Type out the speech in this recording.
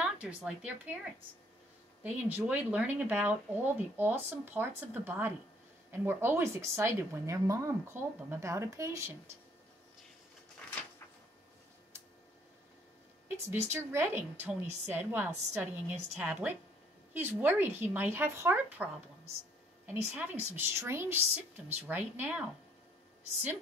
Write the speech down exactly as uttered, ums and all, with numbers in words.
Doctors like their parents. They enjoyed learning about all the awesome parts of the body and were always excited when their mom called them about a patient. It's Mister Redding, Tony said while studying his tablet. He's worried he might have heart problems, and he's having some strange symptoms right now. Symptoms.